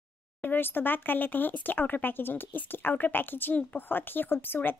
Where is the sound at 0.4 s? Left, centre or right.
Left.